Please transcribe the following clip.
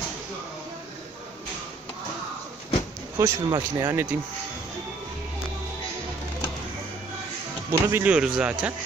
Hoş bir makine ya, ne diyeyim. Bunu biliyoruz zaten.